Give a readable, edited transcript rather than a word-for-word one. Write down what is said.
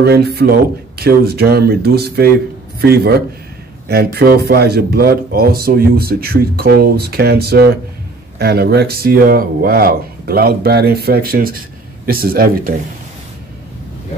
Urine flow, kills germ, reduce fever, and purifies your blood. Also used to treat colds, cancer, anorexia. Wow. Gallbladder infections. This is everything.